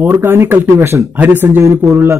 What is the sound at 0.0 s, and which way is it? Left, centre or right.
Speech, right.